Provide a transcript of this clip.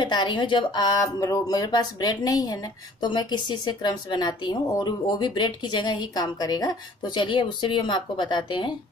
बता रही हूँ, जब आप मेरे पास ब्रेड नहीं है ना, तो मैं किस चीज़ से क्रम्स बनाती हूँ और वो भी ब्रेड की जगह ही काम करेगा। तो चलिए उससे भी हम आपको बताते हैं।